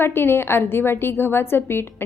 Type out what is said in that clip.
वाटीने अर्धी वाटी गव्हाचं पीठ.